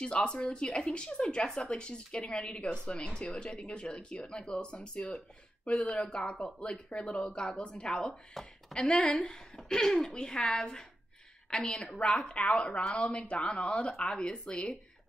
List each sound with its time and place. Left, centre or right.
0.0 s a woman's voice: left